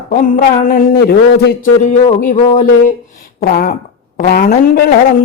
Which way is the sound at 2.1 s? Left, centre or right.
Left.